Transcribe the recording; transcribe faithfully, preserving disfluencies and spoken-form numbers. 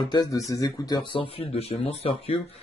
Le test de ces écouteurs sans fil de chez Monster Cube.